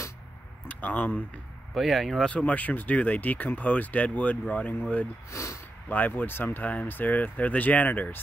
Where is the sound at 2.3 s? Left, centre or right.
Left.